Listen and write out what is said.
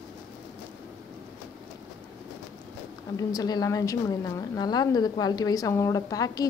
அப்படின்னு சொல்லி எல்லாம் மென்ஷன் பண்ணியிருந்தாங்க. நல்லா இருந்தது குவாலிட்டி வைஸ். அவங்களோட பேக்கேஜ்.